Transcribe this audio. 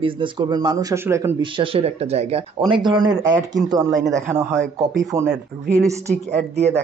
Business করবেন। মানুষ আসলে এখন বিশ্বাসের একটা জায়গা। অনেক ধরনের অ্যাড কিন্তু অনলাইনে দেখানো হয়, কপি ফোনের রিয়েলিস্টিক অ্যাড দিয়ে।